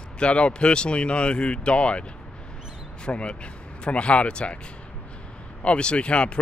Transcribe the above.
that I personally know who died from it, from a heart attack. Obviously can't